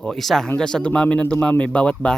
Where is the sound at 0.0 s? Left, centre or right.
Centre.